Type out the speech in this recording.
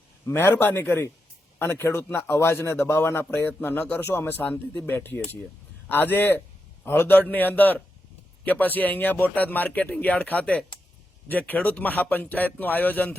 મહેરબાની કરી અને ખેડૂતના અવાજને દબાવવાના પ્રયત્ન ન કરશો. અમે શાંતિથી બેઠીએ છીએ. આજે હળદળની અંદર કે પછી અહીંયા બોટાદ માર્કેટિંગ યાર્ડ ખાતે જે ખેડૂત મહાપંચાયતનું આયોજન.